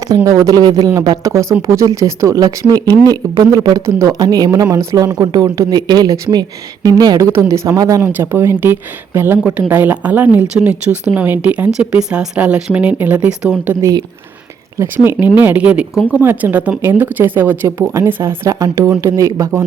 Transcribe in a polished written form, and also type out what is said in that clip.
వదిలి వదిలిన భర్త కోసం పూజలు చేస్తూ లక్ష్మి ఇన్ని ఇబ్బందులు పడుతుందో అని యమున మనసులో అనుకుంటూ ఉంటుంది. ఏ లక్ష్మి, నిన్నే అడుగుతుంది, సమాధానం చెప్పవేంటి? బెల్లం కొట్టిన రాయిలా అలా నిల్చుని చూస్తున్నావేంటి అని చెప్పి సహస్ర లక్ష్మిని నిలదీస్తూ ఉంటుంది. లక్ష్మి, నిన్నే అడిగేది, కుంకుమార్చన వ్రతం ఎందుకు చేసావో చెప్పు అని సహస్ర అంటూ ఉంటుంది. భగవంతుడు.